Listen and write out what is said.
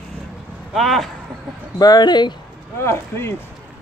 Ah! Burning. Ah, please.